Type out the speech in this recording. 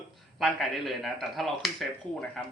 ลั่นไกได้เลยนะ แต่ถ้าเราขึ้น safe คู่นะครับ